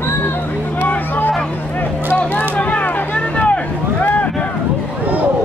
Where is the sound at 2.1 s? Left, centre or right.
Left.